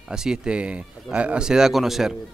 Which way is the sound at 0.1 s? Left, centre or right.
Centre.